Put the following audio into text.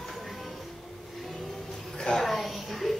ครับ ไกล